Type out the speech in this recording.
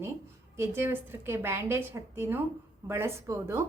ಗೆಜ್ಜೆ ವಸ್ತ್ರಕ್ಕೆ ಬ್ಯಾಂಡೇಜ್ ಹತ್ತಿನೂ ಬಳಸ್ಬೋದು.